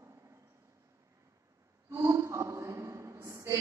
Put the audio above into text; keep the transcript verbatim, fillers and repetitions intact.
two thousand.